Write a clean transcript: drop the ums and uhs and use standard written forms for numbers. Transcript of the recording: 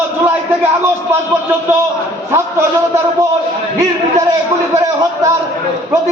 জুলাই থেকে আগস্ট মাস পর্যন্ত ছাত্র জনতার উপর নির্বিচারে গুলি করে হত্যার প্রতি।